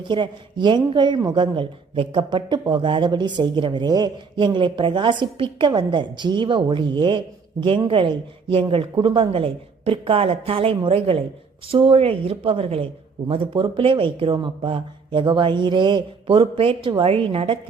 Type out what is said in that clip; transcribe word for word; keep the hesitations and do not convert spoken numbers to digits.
எங்கள் முகங்கள் வெக்கப்பட்டு போகாதபடி செய்கிறவரே, எங்களை பிரகாசிப்பிக்க வந்த ஜீவ ஒளியே, எங்களை, எங்கள் குடும்பங்களை, பிற்கால தலைமுறைகளை, சூழ இருப்பவர்களை உமது பொறுப்பிலே வைக்கிறோம் அப்பா. யெகோவாயீரே, பொறுப்பேற்று வழி நடத்தி.